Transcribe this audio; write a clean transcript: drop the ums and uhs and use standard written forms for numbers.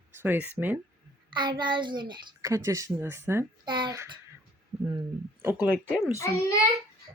Soy ismin? Erva Özdemir. Kaç yaşındasın? 4. Okula gidiyor musun? Anne.